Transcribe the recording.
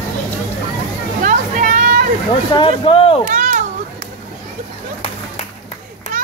Go, Sam! Go, Sam, go! Go!